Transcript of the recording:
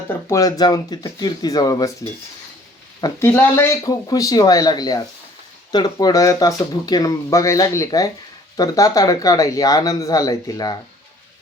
तर पळत जाऊन तिथं कीर्तीजवळ बसली आणि तिला लय खूप खुशी व्हायला लागली आज. तडपडत असं भुकेन बघायला लागली काय तर दाताड काढायली, आनंद झालाय तिला.